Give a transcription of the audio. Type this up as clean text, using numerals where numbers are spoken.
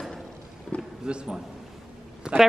This one.